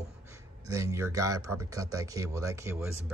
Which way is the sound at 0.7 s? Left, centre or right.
Centre.